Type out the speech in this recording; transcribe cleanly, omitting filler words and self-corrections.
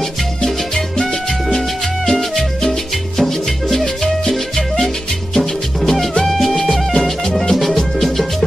(no speech)